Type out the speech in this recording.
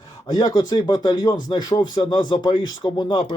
А як оцей батальйон знайшовся на Запорізькому напрямку?